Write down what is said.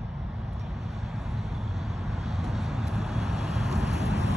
(no speech)